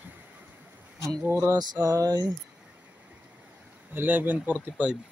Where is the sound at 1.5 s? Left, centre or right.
Right.